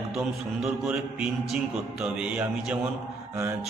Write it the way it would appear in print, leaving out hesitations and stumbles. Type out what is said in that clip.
একদম সুন্দর করে পিঞ্চিং করতে হবে। এই আমি যেমন।